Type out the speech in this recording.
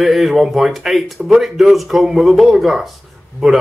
It is 1.8, but it does come with a bubble glass. But